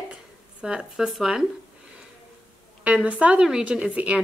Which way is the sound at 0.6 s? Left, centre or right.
Centre.